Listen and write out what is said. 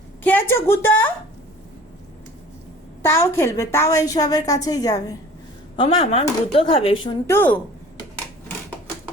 খেয়েছো গুতো? তাও খেলবে, তাও এইসবের কাছেই যাবে। ও মা, আমার গুতো খাবে শুনটু।